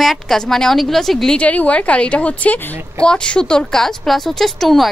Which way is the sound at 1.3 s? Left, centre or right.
Left.